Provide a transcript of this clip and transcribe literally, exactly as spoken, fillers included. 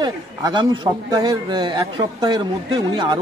আগামী সপ্তাহের এক সপ্তাহের মধ্যে উনি আরও।